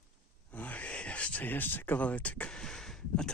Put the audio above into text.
Och, jeszcze kawałeczek. A